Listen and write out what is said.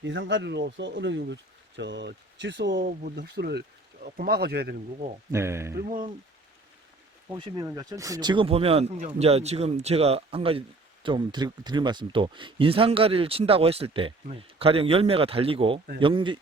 인산가리로서 어느 정도 질소분 흡수를 조금 막아줘야 되는 거고. 네. 그러면 보시면 이제 전체적으로 지금 보면 이제 지금 제가 한 가지 좀 드릴 말씀 또 인산가리를 친다고 했을 때 가령 열매가 달리고 네.